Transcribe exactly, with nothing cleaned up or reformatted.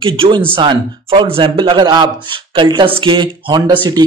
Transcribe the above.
कि जो इंसान, फॉर एग्जाम्पल, अगर आप कल्टस के, होंडा सिटी।